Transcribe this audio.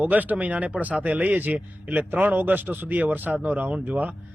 August મહિનાને પણ સાથે લઈએ છીએ, એટલે 3 ઓગસ્ટ સુધી એ વરસાદનો રાઉન્ડ જોવા.